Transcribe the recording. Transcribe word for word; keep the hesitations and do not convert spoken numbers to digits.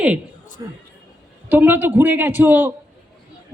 তোমরা তো ঘুরে গেছো।